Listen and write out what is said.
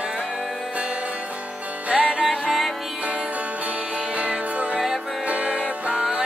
Earth, that I have you here forever by.